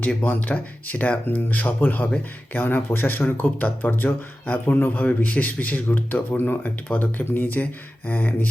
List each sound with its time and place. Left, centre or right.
0.3 s speech: left